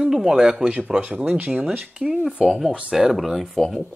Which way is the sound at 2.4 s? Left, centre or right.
Centre.